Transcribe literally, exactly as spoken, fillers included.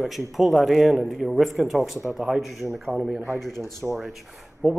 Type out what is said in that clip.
Actually pull that in, and you know, Rifkin talks about the hydrogen economy and hydrogen storage. What